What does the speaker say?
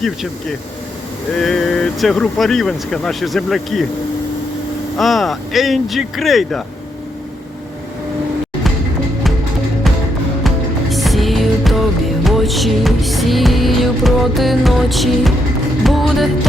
Дівчинки. Це група Рівенська, наші земляки. А, Енджі Крейда. Сію тобі в очі, сію проти ночі, буде.